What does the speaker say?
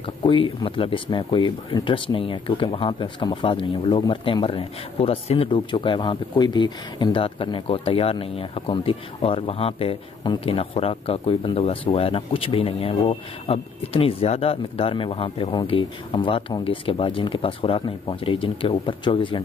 का कोई मतलब इसमें कोई इंटरेस्ट नहीं है, क्योंकि वहाँ पे उसका मफाद नहीं है। वो लोग मरते हैं, मर रहे हैं, पूरा सिंध डूब चुका है, वहाँ पे कोई भी इमदाद करने को तैयार नहीं है हुकूमती, और वहाँ पे उनकी ना खुराक का कोई बंदोबस्त हुआ है ना कुछ भी नहीं है। वो अब इतनी ज़्यादा मिकदार में वहाँ पे होंगी, अमवात होंगी इसके बाद, जिनके पास खुराक नहीं पहुँच रही, जिनके ऊपर 24 घंटे।